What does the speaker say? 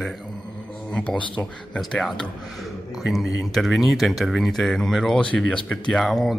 Un posto nel teatro. Quindi intervenite, intervenite numerosi, vi aspettiamo.